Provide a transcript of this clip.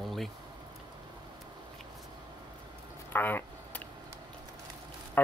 Only. I